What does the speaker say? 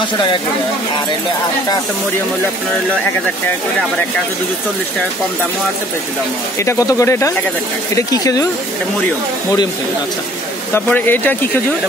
900 টাকা করে। আর এলো একটা আছে মরিয়ম হলো আপনার হলো 1000 টাকা করে, আবার একটা আছে 240 টাকা, কম দামও আছে বেশি দামও আছে। এটা কত করে? এটা 1000 টাকা। এটা কি খেজুর? এটা মরিয়ম। মরিয়ম খেজুর, আচ্ছা। তারপরে এটা কি খেজুর? এটা।